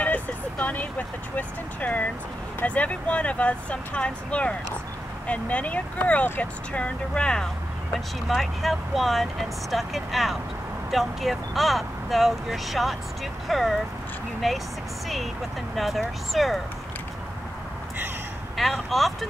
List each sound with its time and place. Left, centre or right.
0.0 s speech: left
7.9 s speech: centre
15.7 s speech: centre
18.6 s speech: centre